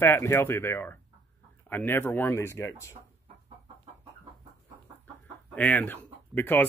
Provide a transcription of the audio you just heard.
Fat and healthy they are. I never worm these goats. And because